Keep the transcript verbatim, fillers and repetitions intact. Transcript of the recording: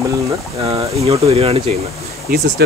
നിന്ന് ഇങ്ങോട്ട് വരികയാണ് ചെയ്യുന്നത്. ഈ സിസ്റ്റം.